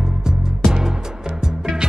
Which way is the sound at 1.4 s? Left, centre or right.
Right.